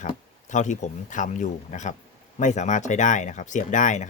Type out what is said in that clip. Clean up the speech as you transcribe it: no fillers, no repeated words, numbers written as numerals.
ครับ เท่าที่ผมทำอยู่นะครับ ไม่สามารถใช้ได้นะครับ เสียบได้นะ